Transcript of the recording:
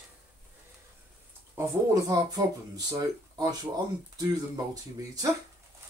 Of all of our problems. So I shall undo the multimeter.